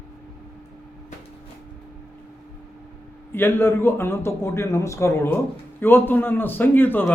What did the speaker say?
ಎಲ್ಲರಿಗೂ ಅನಂತ ಕೋಟಿ ನಮಸ್ಕಾರಗಳು. ಇವತ್ತು ನನ್ನ ಸಂಗೀತದ.